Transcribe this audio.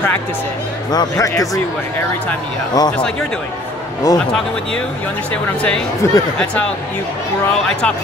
Practice it. Like Practice. Everywhere, every time you, yeah. Just like you're doing. I'm talking with you. You understand what I'm saying? That's how you grow. I talk.